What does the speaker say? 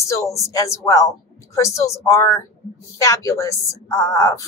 Crystals as well. Crystals are fabulous.